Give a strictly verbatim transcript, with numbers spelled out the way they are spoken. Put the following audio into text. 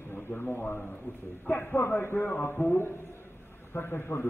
Également au quatre fois vainqueur à Pau, sacré cheval de